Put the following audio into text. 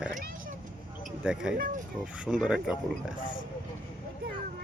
দেখাই, খুব সুন্দর একটা ফুল গাছ।